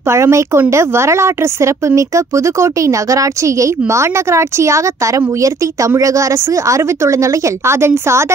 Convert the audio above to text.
பழமை கொண்ட வரலாற்று சிறப்புமிக்க புதுக்கோட்டை நகராட்சியை மாநகராட்சியாக தரம் உயர்த்தி தமிழக அரசு அறிவித்துள்ள நிலையில் அதன் சாதக